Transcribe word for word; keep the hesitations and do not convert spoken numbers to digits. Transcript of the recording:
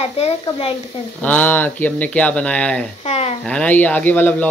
आते हैं कमेंट करके। हाँ, कि हमने क्या बनाया है। हाँ। है ना, ये आगे वाला व्लॉग।